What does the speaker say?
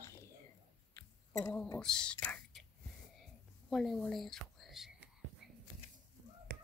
We'll start. What is.